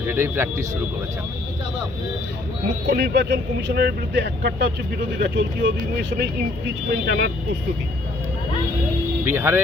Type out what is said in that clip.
সেটাই প্র্যাকটিস শুরু করেছেন। মুখ্য নির্বাচন কমিশনের বিরুদ্ধে এক কাট্টা হচ্ছে বিরোধীরা, চলতি অধিবেশনে ইমপিচমেন্ট আনার প্রস্তুতি। বিহারে।